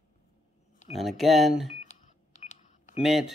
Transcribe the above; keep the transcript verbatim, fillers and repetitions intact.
And again, mid.